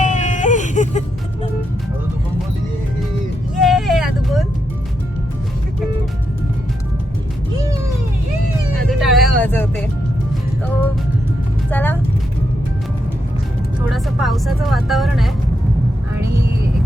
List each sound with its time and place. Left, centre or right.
0.0 s a sound: left
3.6 s vehicle: centre
8.9 s vehicle: centre
11.7 s vehicle: centre
13.9 s music: centre